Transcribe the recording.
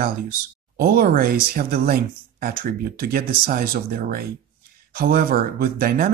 Values. All arrays have the length attribute to get the size of the array. However, with dynamic